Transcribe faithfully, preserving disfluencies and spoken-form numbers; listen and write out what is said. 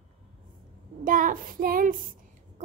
The friends.